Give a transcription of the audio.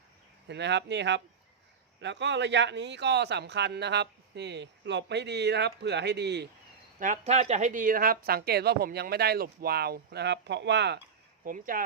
เห็นไหมครับนี่ครับ แล้วก็ระยะนี้ก็สำคัญนะครับ นี่หลบให้ดีนะครับ เผื่อให้ดี นะครับ ถ้าจะให้ดีนะครับ สังเกตว่าผมยังไม่ได้หลบวาล์วนะครับ เพราะว่าผมจะ